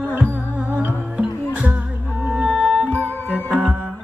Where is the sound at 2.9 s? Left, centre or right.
Left.